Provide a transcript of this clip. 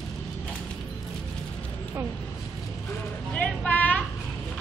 Meron pa?